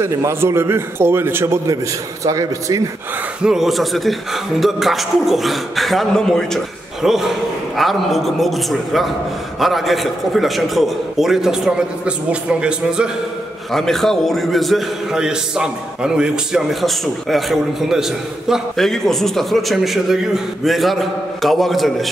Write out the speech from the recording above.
მაზოლები ყოველი ჩემოდნების წაღების წინ, ნუ როგორც ასეთი, უნდა გაშპურკო, ან უნდა მოიჭრა, რომ არ მოგძვრეთ რა, არ აგეხეთ. ყოფილა შემთხვევა 2018 წლის World Strongest Man-ზე ამეხა ორივეზე აი ეს სამი, ანუ 6 ამეხა სულ. აი ახეული მქონდა ესე. და ეგ იყო ზუსტად რომ ჩემი შედეგი ვეღარ გავაგრძელე.